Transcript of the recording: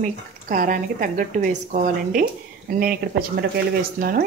మీకు కారానికి తగ్గట్టు వేసుకోవాలండి. నేను ఇక్కడ పచ్చిమిరపకాయలు వేస్తున్నాను.